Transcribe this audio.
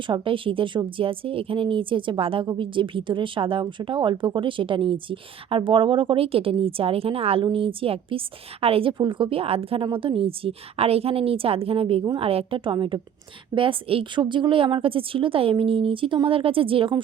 সবটাই শীতের সবজি আছে। এখানে নিয়েছি হচ্ছে বাঁধাকপির যে ভিতরের সাদা অংশটা অল্প করে সেটা নিয়েছি, আর বড় বড় করেই কেটে নিয়েছি। আর এখানে আলু নিয়েছি এক পিস, আর এই যে ফুলকপি আধখানা মতো নিয়েছি, আর এখানে নিয়েছি আধখানা বেগুন আর একটা টমেটো। ব্যাস, এই সবজিগুলোই আমার কাছে ছিল, তাই আমি নিয়ে নিয়েছি। তোমাদের কাছে যেরকম।